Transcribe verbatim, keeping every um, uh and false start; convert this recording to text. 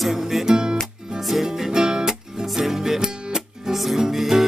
Sembe, sembe, sembe, sembe.